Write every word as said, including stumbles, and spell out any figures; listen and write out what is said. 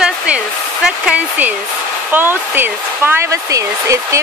Scenes, second scenes, fourth scenes, five scenes is.